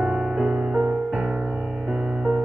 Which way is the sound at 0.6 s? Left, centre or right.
Right.